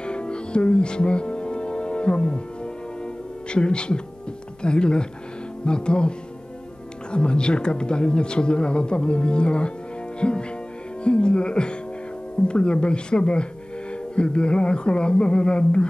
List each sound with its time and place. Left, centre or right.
0.0 s music: left
3.4 s speech: left